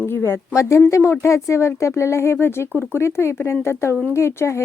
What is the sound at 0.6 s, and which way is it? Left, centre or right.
Speech, left.